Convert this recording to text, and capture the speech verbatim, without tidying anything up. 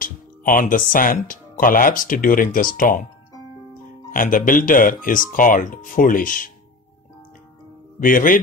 on the sand collapsed during the storm, and the builder is called foolish. We read.